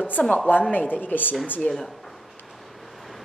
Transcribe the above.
这么完美的一个衔接了。